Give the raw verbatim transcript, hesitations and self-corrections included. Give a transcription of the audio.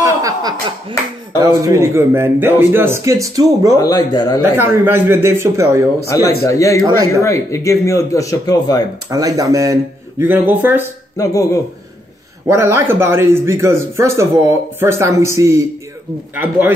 That was really good, man. Damn, he does skits too, bro. I like that. I like that. That kind of reminds me of Dave Chappelle, yo. Skits. I like that. Yeah, you're right. You're I like that. right. It gave me a, a Chappelle vibe. I like that, man. You gonna go first? No, go, go. What I like about it is because, first of all, first time we see, I